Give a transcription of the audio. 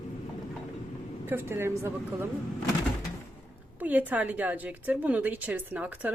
Köftelerimize bakalım. Bu yeterli gelecektir. Bunu da içerisine aktaralım.